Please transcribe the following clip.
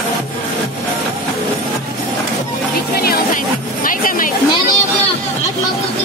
बीच में नहीं आना। मैंने अपना आठवां।